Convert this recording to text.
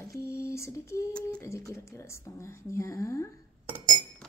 Lagi sedikit aja, kira-kira setengahnya.